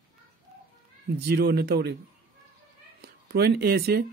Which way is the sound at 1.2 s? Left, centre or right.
Right.